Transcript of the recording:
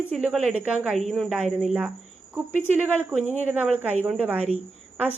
ചില്ലുകൾ എടുക്കാൻ കഴിയുന്നുണ്ടായിരുന്നില്ല. കുപ്പിച്ചില്ലുകൾ കുനിഞ്ഞിരുന്നവൾ കൈകൊണ്ട് വാരി. ആ.